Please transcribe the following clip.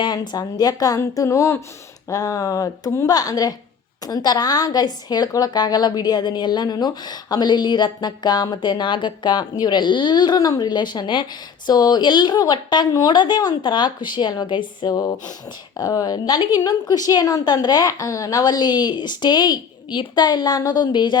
And ಸಂಧ್ಯಕ್ಕ ಅಂತೂ ತುಂಬ ಅಂದರೆ ಒಂಥರ ಗೈಸ್, ಹೇಳ್ಕೊಳಕ್ಕಾಗಲ್ಲ ಬಿಡಿ ಅದನ್ನ ಎಲ್ಲನೂ. ಆಮೇಲೆ ಇಲ್ಲಿ ರತ್ನಕ್ಕ ಮತ್ತು ನಾಗಕ್ಕ ಇವರೆಲ್ಲರೂ ನಮ್ಮ ರಿಲೇಷನ್ನೇ. ಸೊ ಎಲ್ಲರೂ ಒಟ್ಟಾಗಿ ನೋಡೋದೇ ಒಂಥರ ಖುಷಿ ಅಲ್ವಾ ಗೈಸ್? ಸೊ ನನಗೆ ಇನ್ನೊಂದು ಖುಷಿ ಏನು ಅಂತಂದರೆ, ನಾವಲ್ಲಿ ಸ್ಟೇ ಇರ್ತಾ ಇಲ್ಲ ಅನ್ನೋದೊಂದು ಬೇಜಾರು.